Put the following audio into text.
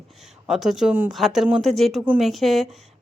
অথচ ভাতের মধ্যে যেটুকু মেখে।